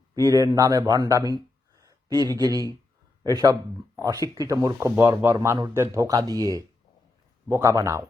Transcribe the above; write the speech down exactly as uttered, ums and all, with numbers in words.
পীরের নামে ভণ্ডামি, পীরগিরি, এসব অশিক্ষিত মূর্খ বর্বর মানুষদের ধোকা দিয়ে বোকা বানাও।